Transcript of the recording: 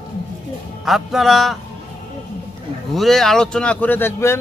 আপনারা ঘুরে আলোচনা করে দেখবেন।